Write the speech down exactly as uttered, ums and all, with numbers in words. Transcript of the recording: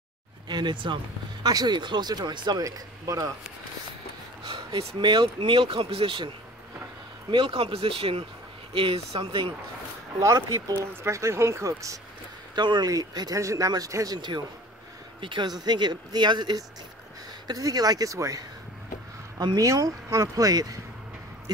And it's um actually closer to my stomach, but uh, it's meal meal composition. Meal composition is something a lot of people, especially home cooks, don't really pay attention that much attention to, because I think it the other is you have to think it like this way: a meal on a plate.